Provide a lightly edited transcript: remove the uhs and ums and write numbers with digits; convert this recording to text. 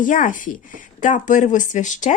Каяфі та первосвященники.